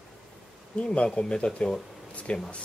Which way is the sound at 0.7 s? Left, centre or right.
Left.